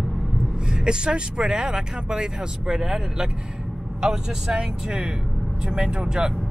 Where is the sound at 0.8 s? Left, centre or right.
Centre.